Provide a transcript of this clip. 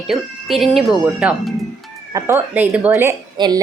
പിരിഞ്ഞു പോകും കേട്ടോ. അപ്പോൾ ഇതുപോലെ.